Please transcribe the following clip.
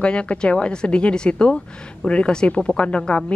Makanya kecewanya, sedihnya di situ. Udah dikasih pupuk kandang kambing.